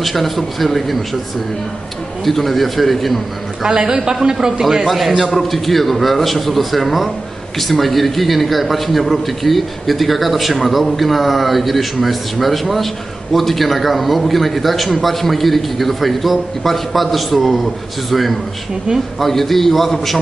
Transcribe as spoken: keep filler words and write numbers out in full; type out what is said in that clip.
Κάνει αυτό που θέλει εκείνος, έτσι. Τι τον ενδιαφέρει εκείνον να κάνει. Αλλά εδώ υπάρχουν προοπτικές. Αλλά υπάρχει μια προοπτική εδώ πέρα σε αυτό το θέμα και στη μαγειρική γενικά υπάρχει μια προοπτική, γιατί κακά τα ψέματα, όπου και να γυρίσουμε στις μέρες μας, ό,τι και να κάνουμε, όπου και να κοιτάξουμε, υπάρχει μαγειρική και το φαγητό υπάρχει πάντα στο, στη ζωή μας. Mm-hmm. Α, γιατί ο άνθρωπος